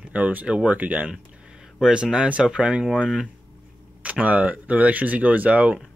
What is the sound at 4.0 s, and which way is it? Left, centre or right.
Speech, right.